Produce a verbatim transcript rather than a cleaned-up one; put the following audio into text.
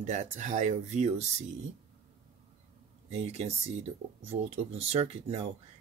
That higher V O C, and you can see the volt open circuit now.